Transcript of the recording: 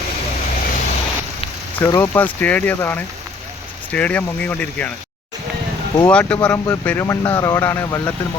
ചെറുപ്പ സ്റ്റേഡിയത്താണ്. സ്റ്റേഡിയം മുങ്ങിക്കൊണ്ടിരിക്കുകയാണ്. പൂവാട്ടുപറമ്പ് പെരുമണ്ണ റോഡാണ് വെള്ളത്തിൽ.